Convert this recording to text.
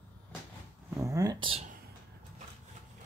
All right.